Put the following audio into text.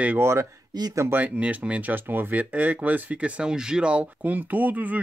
Agora e também neste momento já estão a ver a classificação geral com todos os